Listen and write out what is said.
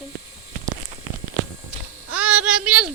Aa, ben biraz.